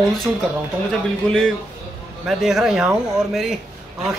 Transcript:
Phone shoot कर रहा हूँ तो मुझे बिल्कुल ही, मैं देख रहा यहाँ हूँ और मेरी आँख।